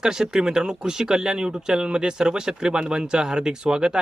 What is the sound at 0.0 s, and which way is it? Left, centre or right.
Speech, centre.